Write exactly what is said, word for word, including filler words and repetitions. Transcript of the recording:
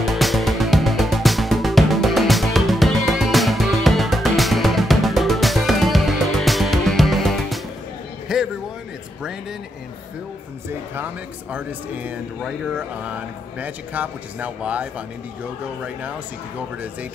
Hey everyone, it's Brandon and Phil from Zayd Comics, artist and writer on Magic Cop, which is now live on Indiegogo right now. So you can go over to Zayd.